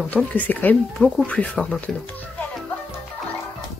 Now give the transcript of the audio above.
Entendre que c'est quand même beaucoup plus fort maintenant.